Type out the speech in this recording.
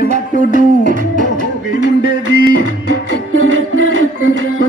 What to do, ہو گئی منڈے دی۔